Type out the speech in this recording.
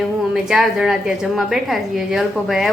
હું, અમે ચાર જણા ત્યાં જમવા બેઠા છીએ. જે અલ્પભાઈ.